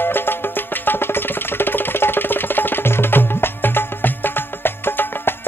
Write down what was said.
(no speech)